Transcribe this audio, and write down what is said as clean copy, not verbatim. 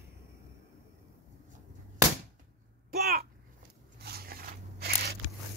Pa!